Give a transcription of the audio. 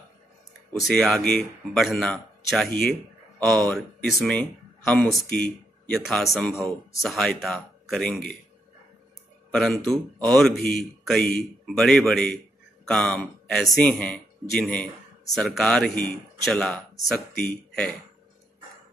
उसे आगे बढ़ना चाहिए और इसमें हम उसकी यथासंभव सहायता करेंगे। परंतु और भी कई बड़े बड़े काम ऐसे हैं जिन्हें सरकार ही चला सकती है।